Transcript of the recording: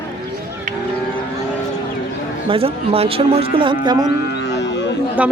ভাইজান, মাংসের মহিষগুলো এখন কেমন দামে?